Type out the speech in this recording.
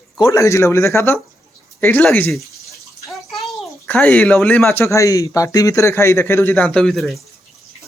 କୋଉଠି ଲାଗିଛି ଲଭଲି? ଦେଖା ତ, ଏଇଠି ଲାଗିଛି। ଖାଇ ଲଭଲି ମାଛ ଖାଇ, ପାଟି ଭିତରେ ଖାଇ ଦେଖେଇ ଦଉଛି, ଦାନ୍ତ ଭିତରେ।